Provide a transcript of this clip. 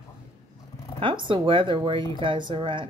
How's the weather where you guys are at?